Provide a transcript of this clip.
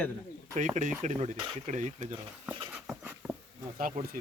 ಈ ಕಡೆ, ಈ ಕಡೆ ನೋಡಿ, ಈ ಕಡೆ, ಈ ಕಡೆ ಜರ. ಹಾಂ, ಸಾಕು, ಹೊಡಿಸಿ.